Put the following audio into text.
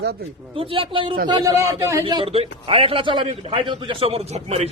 तूच एकला विरुद्ध चाललेला आहे का ह्याच्यात? करतोय. ऐकला, चला, मी हाय तुझ्या समोर झक मारायची.